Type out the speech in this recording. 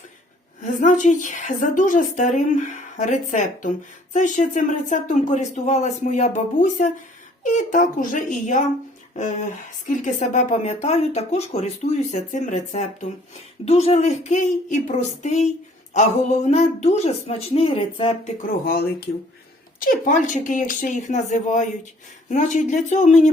Значить, за дуже старим рецептом. Це ще цим рецептом користувалась моя бабуся, і так уже і я, скільки себе пам'ятаю, також користуюся цим рецептом. Дуже легкий і простий, а головне, дуже смачний рецептик рогаликів. Чи пальчики, як ще їх називають. Значить, для цього мені